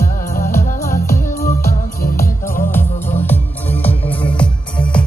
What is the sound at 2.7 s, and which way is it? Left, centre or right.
Music, centre.